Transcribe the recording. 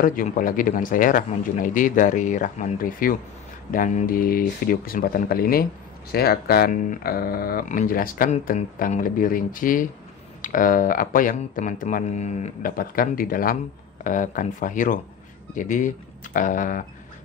Jumpa lagi dengan saya Rahman Junaidi dari Rahman Review. Dan di video kesempatan kali ini saya akan menjelaskan tentang lebih rinci apa yang teman-teman dapatkan di dalam Canva Hero. Jadi